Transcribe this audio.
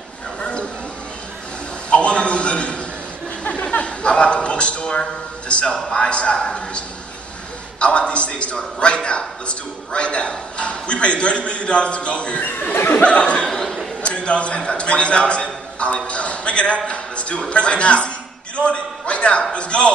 I want a new hoodie. I want the bookstore to sell my soccer jersey. I want these things done right now. Let's do it right now. We paid $30 million to go here. 10,000, 20,000, I don't even know. Make it happen. Let's do it right now. President Kesey, get on it. Right now. Let's go.